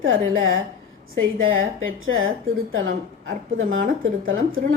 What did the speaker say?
அருள செய்த பெற்ற திருத்தலம், அற்புதமான திருத்தலம்.